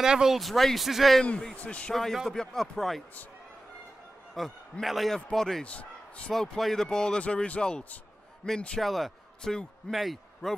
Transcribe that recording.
Evalds races in. Meters shy of the uprights. A melee of bodies. Slow play the ball as a result. Minchella to May.